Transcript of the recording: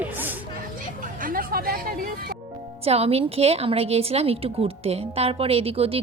Chowmein খেয়ে আমরা গিয়েছিলাম একটু ঘুরতে। তারপর এদিক ওদিক।